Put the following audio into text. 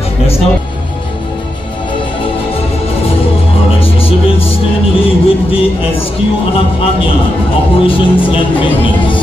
Next up, our next recipient, Stanley Windy SQ Anak Anyan, Operations and Maintenance.